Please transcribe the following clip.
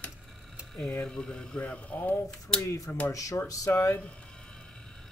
And we're going to grab all three from our short side.